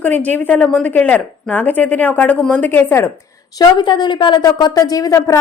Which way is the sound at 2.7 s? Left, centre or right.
Left.